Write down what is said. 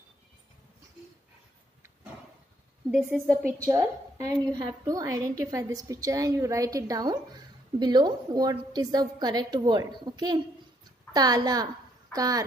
This is the picture and you have to identify this picture and you write it down below what is the correct word. Okay. Tala, car.